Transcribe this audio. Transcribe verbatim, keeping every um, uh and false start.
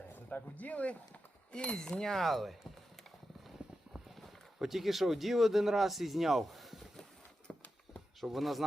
Так уділи і зняли. От тільки що одів один раз і зняв. Щоб вона знала.